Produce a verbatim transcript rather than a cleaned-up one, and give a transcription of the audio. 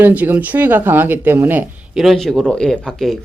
지금 추위가 강하기 때문에 이런 식으로 예, 밖에.